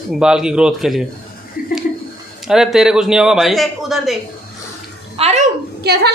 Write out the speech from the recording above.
बाल की ग्रोथ के लिए। अरे तेरे कुछ नहीं होगा भाई। देख उधर देख। अरे कैसा।